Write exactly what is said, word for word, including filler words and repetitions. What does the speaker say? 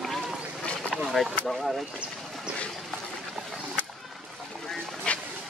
Right, right.